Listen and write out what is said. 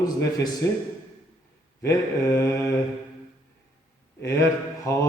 Nefesi ve eğer hava